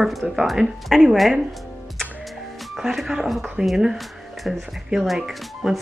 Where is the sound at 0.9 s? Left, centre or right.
Centre.